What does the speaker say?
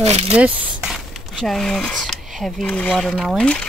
So this giant heavy watermelon.